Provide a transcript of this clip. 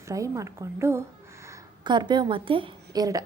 Fry ಮಾಡಿಕೊಂಡು ಕರಿಬೇವು ಮತ್ತು ಎರಡು.